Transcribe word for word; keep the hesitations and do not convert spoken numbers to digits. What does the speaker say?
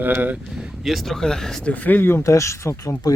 Jest trochę stymphylium też, są, są.